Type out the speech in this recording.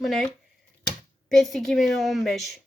Bu ne? PES 2015.